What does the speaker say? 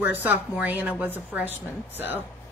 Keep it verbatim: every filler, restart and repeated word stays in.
Were a sophomore, Anna was a freshman, so.